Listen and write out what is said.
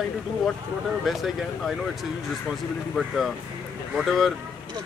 Trying to do whatever best I can. I know it's a huge responsibility, but whatever.